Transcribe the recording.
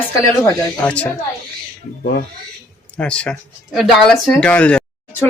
কালি আলু ভাজা। আচ্ছা। বাহ। আচ্ছা। ডাল আছে। ডাল। ছোলা।